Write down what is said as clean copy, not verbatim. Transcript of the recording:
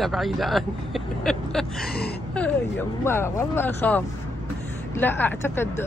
بعيدة أنا. يما والله أخاف. لا أعتقد.